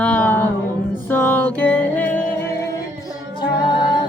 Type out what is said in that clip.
마음속에.